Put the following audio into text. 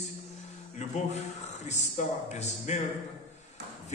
Любовь Христа безмерна.